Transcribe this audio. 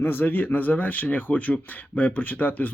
На завершення хочу прочитати.